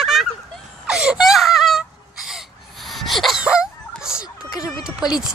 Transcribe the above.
Pokażemy to policji.